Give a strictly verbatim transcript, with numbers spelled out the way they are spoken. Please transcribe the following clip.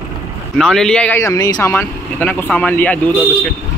नाव ले लिया है गाइस हमने ये सामान, इतना कुछ सामान लिया है, दूध और बिस्किट।